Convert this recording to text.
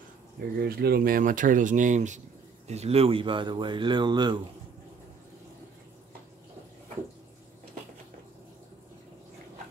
There goes little man. My turtle's name is Louie, by the way. Little Lou.